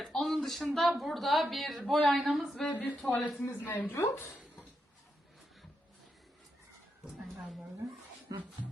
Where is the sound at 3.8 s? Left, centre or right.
Left.